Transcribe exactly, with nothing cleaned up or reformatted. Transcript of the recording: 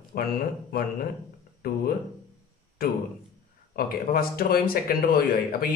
One one two two. Okay, അപ്പോൾ first റോയും second റോയും ആയി. അപ്പോൾ ഈ